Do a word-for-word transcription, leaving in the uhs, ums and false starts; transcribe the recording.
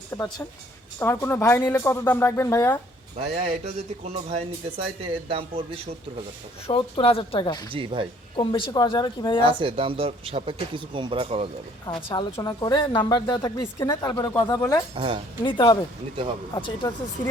দেখতে পাচ্ছেন। তোমার কোনো ভাই নিলে কত দাম রাখবেন ভাইয়া? ভাইয়া, এটা যদি কোনো ভাই নিতে চায় তো এর দাম পড়বে সত্তর হাজার টাকা। সত্তর হাজার টাকা। জি ভাই। কম বেশি করা যাবে কি ভাইয়া? আছে, দাম দর সাপেক্ষে কিছু কম ভাড়া করা যাবে। আচ্ছা, আলোচনা করে নাম্বার দেওয়া থাকবে স্ক্রিনে, তারপরে কথা বলে হ্যাঁ নিতে হবে। নিতে হবে। আচ্ছা, এটা হচ্ছে।